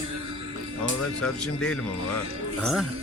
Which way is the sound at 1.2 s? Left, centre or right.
Centre.